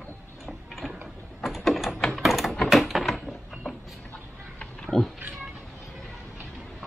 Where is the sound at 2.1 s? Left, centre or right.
Centre.